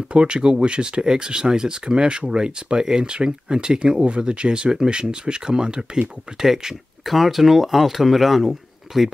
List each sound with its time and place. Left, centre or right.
0.1 s speech: right
6.4 s speech: centre